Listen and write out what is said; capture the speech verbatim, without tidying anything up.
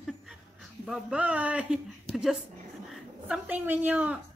Bye-bye. Just something when you.